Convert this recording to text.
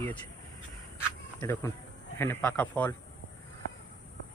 গিয়েছে। দেখুন এখানে পাকা ফল।